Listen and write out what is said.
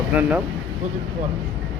আপনার নাম? প্রদীপ কুমার।